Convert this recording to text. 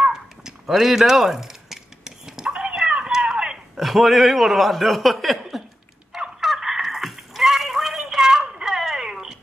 What are you doing? What are y'all doing? What do you mean, what am I doing? Daddy, what do y'all do?